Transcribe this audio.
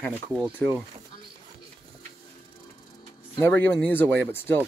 Kind of cool too. Never given these away, but still